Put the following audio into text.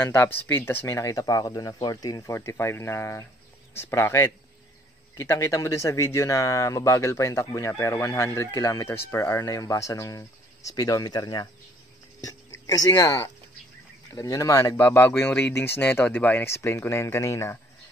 Ng top speed, tas may nakita pa ako doon na 1445 na sprocket. Kitang-kita mo dun sa video na mabagal pa yung takbo niya, pero 100 km per hour na yung basa ng speedometer niya. Kasi nga, alam niyo naman, nagbabago yung readings nito, di ba? In-explain ko na yun kanina.